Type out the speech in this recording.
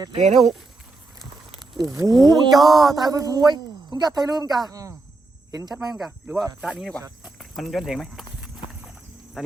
แกแล้ว โอ้โห บังจา ถ่ายไปสวย บังจา ถ่ายเลยบังจา เห็นชัดไหมบังจา หรือว่าตานี้ดีกว่า มันย้อนแสงไหม